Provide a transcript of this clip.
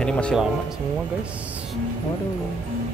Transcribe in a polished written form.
Ini masih lama semua guys. Waduh.